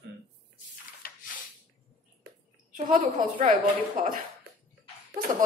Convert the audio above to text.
So how to construct a Bode plot? What's the